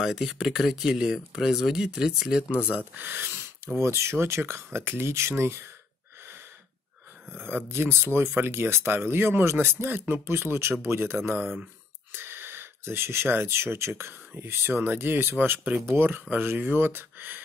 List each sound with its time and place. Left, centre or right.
0.0 s speech: centre
2.5 s speech: right
2.8 s speech: right
3.7 s speech: right
7.3 s speech: right